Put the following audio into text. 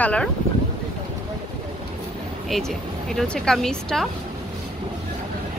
Colour. এই যে এটা হচ্ছে কামিজটা।